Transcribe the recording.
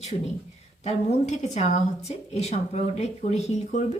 নেই। তার মন থেকে চাওয়া হচ্ছে এই সম্পর্কটাই করে হিল করবে।